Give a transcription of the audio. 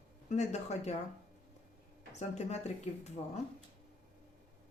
Не доходя сантиметриків 2.